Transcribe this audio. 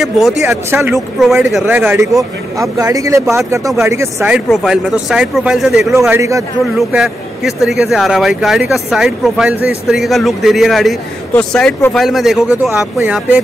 ये बहुत ही अच्छा लुक प्रोवाइड कर रहा है गाड़ी को। अब गाड़ी के लिए बात करता हूँ गाड़ी के साइड प्रोफाइल में, तो साइड प्रोफाइल से देख लो गाड़ी का जो लुक है किस तरीके से आ रहा है भाई। गाड़ी का साइड प्रोफाइल से इस तरीके का लुक दे रही है गाड़ी। तो साइड प्रोफाइल में देखोगे तो आपको यहाँ पे एक